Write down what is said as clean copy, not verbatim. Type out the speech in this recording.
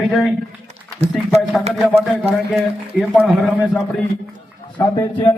જાય રસિકભાઈ સાકરિયા માટે, કારણ કે એ પણ હર હંમેશ આપણી સાથે છે.